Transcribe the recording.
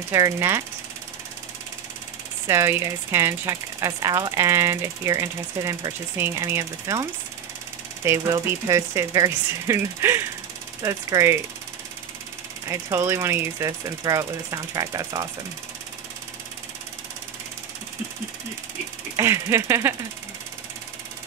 Internet. So you guys can check us out, and if you're interested in purchasing any of the films, they will be posted very soon. That's great. I totally want to use this and throw it with a soundtrack. That's awesome.